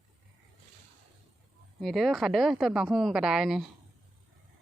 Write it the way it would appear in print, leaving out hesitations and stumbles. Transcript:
นี่เด้อค่ะเด้อต้นบักฮุงก็ได้นี่